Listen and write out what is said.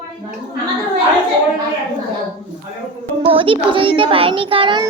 বৌদি পুজো দিতে পারেনি, কারণ।